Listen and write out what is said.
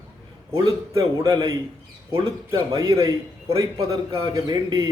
கொழுத்த உடலை, கொழுத்த வயிறை குறைப்பதற்காக வேண்டி.